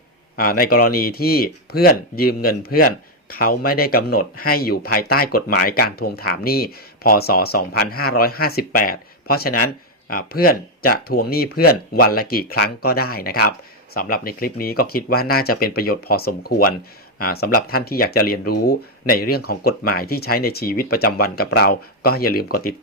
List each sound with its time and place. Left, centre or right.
0.3 s speech: left